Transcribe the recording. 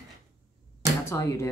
That's all you do.